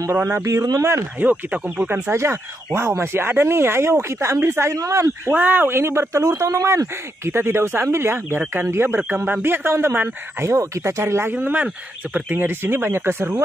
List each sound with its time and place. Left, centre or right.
0.1 s speech: right
0.4 s speech: right
1.2 s speech: right
2.1 s speech: right
5.3 s speech: right
6.2 s speech: right
9.1 s speech: right
9.4 s speech: right
11.3 s speech: right